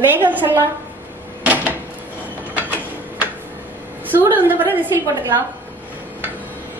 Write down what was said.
வேக வச்சிடலாம். சூடு வந்த பிறகு விசில் போட்டுக்கலாம்.